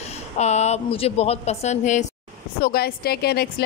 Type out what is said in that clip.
मुझे बहुत पसंद है। So guys, take care, next.